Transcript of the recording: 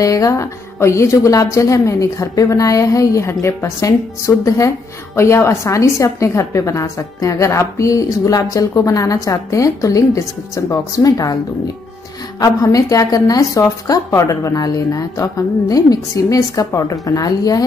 रहेगा। और ये जो गुलाब जल है मैंने घर पे बनाया है, ये 100% शुद्ध है और ये आप आसानी से अपने घर पे बना सकते हैं। अगर आप भी इस गुलाब जल को बनाना चाहते हैं तो link description box में डाल दूंगी। अब हमें क्या करना है, सौंफ का पाउडर बना लेना है। तो अब हमने मिक्सी में इसका पाउडर बना लिया है।